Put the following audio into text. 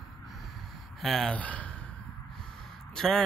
Have turned.